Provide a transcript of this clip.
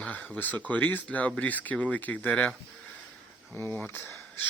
Високоріз для обрізки великих дерев. От.